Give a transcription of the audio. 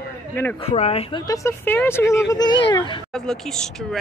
I'm gonna cry. Look, that's the Ferris wheel over there. I was lucky.